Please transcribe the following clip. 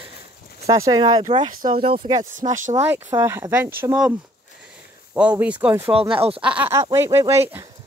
So that's running out of breath, so don't forget to smash the like for Adventure Mum. Whoa, he's going for all nettles. Wait, wait, wait.